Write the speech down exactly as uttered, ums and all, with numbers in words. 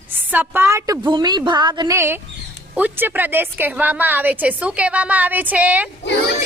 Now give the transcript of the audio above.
સપાટ ભૂમિ ભાગને ઉચ્ચ પ્રદેશ કહેવામાં આવે છે. શું કહેવામાં આવે છે?